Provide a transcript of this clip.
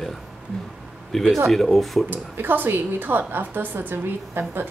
Previously the old foot. Because we thought after surgery pampered.